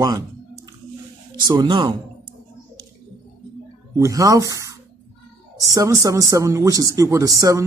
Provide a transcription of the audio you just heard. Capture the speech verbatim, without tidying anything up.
one. So now we have seven seven seven, which is equal to seven.